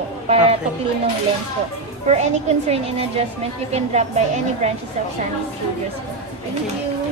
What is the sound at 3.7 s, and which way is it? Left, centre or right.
Speech, right.